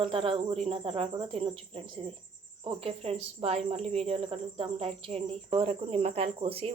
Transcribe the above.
తర్వాత ఊరిన తర్వాత కూడా తినొచ్చు ఫ్రెండ్స్ ఇది. Okay friends, bye. మళ్ళీ వీడియోలో కలుద్దాం. లైక్ చేయండి. వరకు నిమ్మకాయలు కోసి.